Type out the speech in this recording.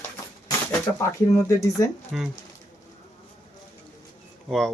একটা পাখির মধ্যে ডিজাইন। ওয়াও।